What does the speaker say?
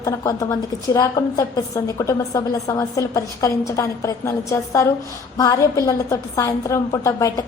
కొంతమందికి చిరాకును తెప్పిస్తుంది. కుటుంబ సభ్యుల సమస్యలు పరిష్కరించడానికి ప్రయత్నాలు చేస్తారు. భార్య పిల్లలతో సాయంత్రం పూట బయట.